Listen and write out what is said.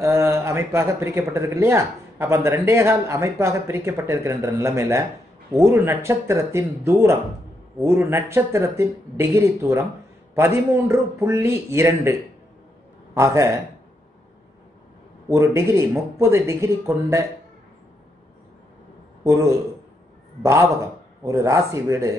அமைப்பாக பிரிக்கப்பட்டிருக்கு இல்லையா? அப்ப அந்த 2.25 அமைப்பாக பிரிக்கப்பட்டிருக்கின்ற நிலைமையில ஒரு நட்சத்திரத்தின் தூரம், ஒரு நட்சத்திரத்தின் டிகிரி தூரம் 13.2. ஆக ஒரு டிகிரி 30 டிகிரி கொண்ட ஒரு பாவகம், ஒரு ராசி வீடு.